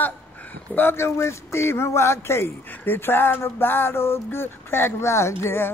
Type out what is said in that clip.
Fucking with Stephen YK. They trying to buy those good crack rocks, yeah.